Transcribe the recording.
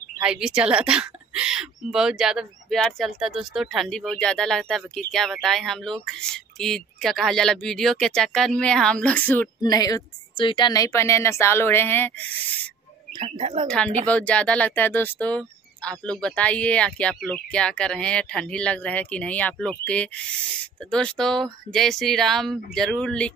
High भी चला था, बहुत ज़्यादा प्यार चलता दोस्तों। ठंडी बहुत ज़्यादा लगता है, बाकी क्या बताएं हम लोग कि क्या कहा जाला, वीडियो के चक्कर में हम लोग सूट नहीं, स्वेटर नहीं पहने, न साल ओढ़े हैं। ठंडी बहुत ज़्यादा लगता है दोस्तों। आप लोग बताइए कि आप लोग क्या कर रहे हैं, ठंडी लग रहा है कि नहीं आप लोग के। तो दोस्तों जय श्री राम जरूर लिख।